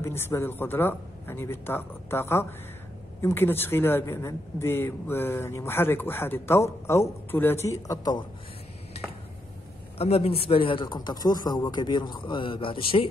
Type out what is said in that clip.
بالنسبة للقدرة يعني بالطاقة يمكن تشغيلها يعني محرك أحادي الطور أو ثلاثي الطور. أما بالنسبة لهذا ال contacteur فهو كبير بعض الشيء.